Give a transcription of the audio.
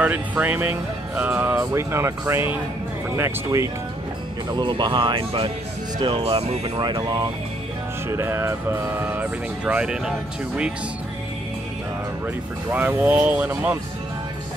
Started framing, waiting on a crane for next week. Getting a little behind, but still moving right along. Should have everything dried in 2 weeks. Ready for drywall in a month.